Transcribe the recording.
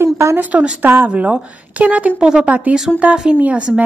Την πάνε στον στάβλο και να την ποδοπατήσουν τα αφηνιασμένα.